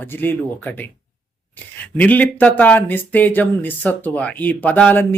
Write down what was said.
మజిలీలు ఒక్కటే. నిర్లిప్తత, నిస్తేజం, నిస్సత్తువ ఈ పదాలన్నీ.